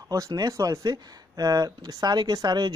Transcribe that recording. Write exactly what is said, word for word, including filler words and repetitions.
और उस नए सॉइल से आ, सारे के सारे।